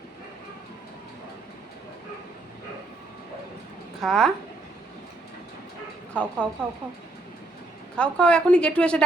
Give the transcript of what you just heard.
খা, খাও খাও খাও খাও খাও খাও, এখনই জেঠু এসে।